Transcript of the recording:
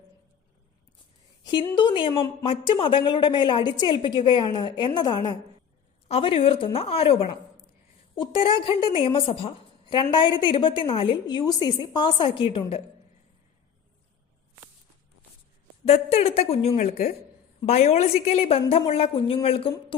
ഹിന്ദു നിയമം മറ്റ് മതങ്ങളുടെ മേൽ അടിച്ചേൽപ്പിക്കുകയാണ് എന്നതാണ് അവരുയർത്തുന്ന ആരോപണം. ഉത്തരാഖണ്ഡ് നിയമസഭ 2024 UCC പാസാക്കിയിട്ടുണ്ട്. ദത്തെടുത്ത കുഞ്ഞുങ്ങൾക്ക് ബയോളജിക്കലി ബന്ധമുള്ള കുഞ്ഞുങ്ങൾക്കും